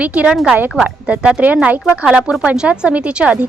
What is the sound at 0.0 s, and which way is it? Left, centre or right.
A woman's voice, right.